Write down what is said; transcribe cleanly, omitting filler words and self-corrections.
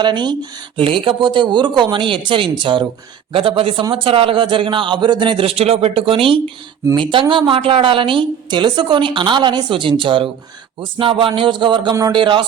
లేకపోతే ఊరుకోమని హెచ్చరించారు. గత 10 సంవత్సరాలుగా జరిగిన అభివృద్ధిని దృష్టిలో పెట్టుకొని మితంగా మాట్లాడాలని, తెలుసుకొని అనాలని సూచించారు. హుస్నాబాద్ నియోజకవర్గం నుండి రాష్ట్ర